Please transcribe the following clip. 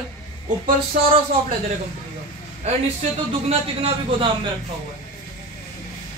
ऊपर सारा soft leather है कंपनी का। एंड इससे तो दुगना तिगना भी गोदाम में रखा हुआ है।